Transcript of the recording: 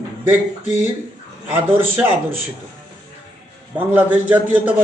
ব্যক্তির আদর্শে আদর্শিত। বাংলাদেশ জাতীয়তাবাদী।